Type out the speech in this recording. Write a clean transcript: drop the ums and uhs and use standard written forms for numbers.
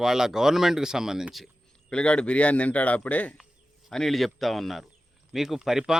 వాళ్ళ గవర్నమెంట్కి సంబంధించి పిల్లగాడు బిర్యానీ తింటాడు అప్పుడే అని వీళ్ళు చెప్తా ఉన్నారు. మీకు పరిపాలన.